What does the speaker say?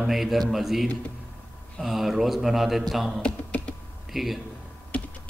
मैं इधर मज़ीद रोज़ बना देता हूँ, ठीक है।